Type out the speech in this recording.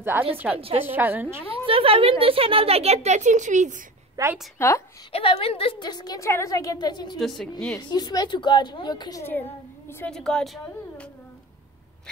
The other this challenge. So if I win this challenge, I get 13 sweets, right? Huh? If I win this Diski challenge, I get 13 sweets. Yes. You swear to God, you're Christian. You swear to God.